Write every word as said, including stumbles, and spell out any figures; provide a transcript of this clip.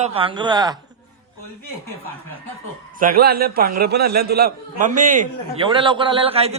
पांघरा सगळं आणलं, पांघरं पण आणलं तुला. मम्मी, एवढ्या लवकर आल्याला काहीतरी.